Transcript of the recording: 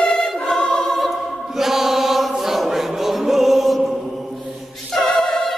Dla całego ludu.